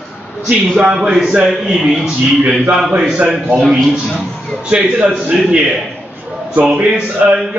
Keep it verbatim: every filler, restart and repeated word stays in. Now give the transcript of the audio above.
近端会生异名极，远端会生同名极，所以这个质点左边是 N。